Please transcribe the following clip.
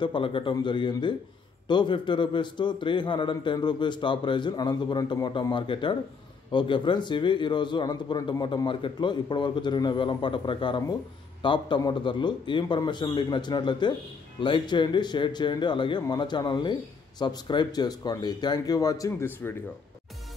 పలకటం జరిగింది. ₹250 to ₹310 top price in Anantapuram tomato market yard. Okay friends, ఇవి ఈరోజు Anantapuram tomato మార్కెట్లో ఇప్పటివరకు జరిగిన వేలంపాట ప్రకారము టాప్ టమోటా ధరలు. ఈ ఇన్ఫర్మేషన్ మీకు నచ్చినట్లయితే లైక్ చేయండి, షేర్ చేయండి, అలాగే మన ఛానల్ని సబ్స్క్రైబ్ చేసుకోండి. Thank you watching this video.